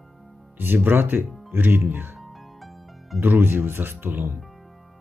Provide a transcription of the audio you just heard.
Зібрати рідних, друзів за столом.